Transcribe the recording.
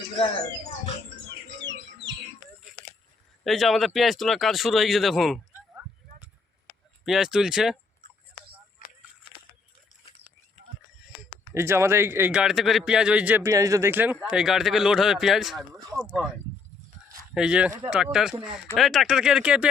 এই যে আমাদের পেঁয়াজ তোলার কাজ শুরু হয়ে গেছে, দেখুন পেঁয়াজ তুলছে। এই যে আমাদের এই গাড়িতে করে পেঁয়াজ, ওই যে পেঁয়াজটা দেখলেন, এই গাড়ি থেকে লোড হবে পেঁয়াজ। এই যে ট্রাক্টর, এই ট্রাক্টর কে কে।